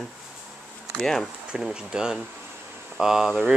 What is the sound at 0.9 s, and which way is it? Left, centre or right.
Speech, centre.